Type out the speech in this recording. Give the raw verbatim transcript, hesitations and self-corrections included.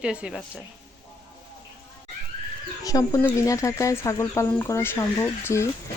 বাচ্চা। সম্পূর্ণ বিনা টাকায় ছাগল পালন করা সম্ভব, জি।